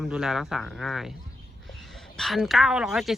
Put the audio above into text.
ดูแลรักษาง่าย 1,970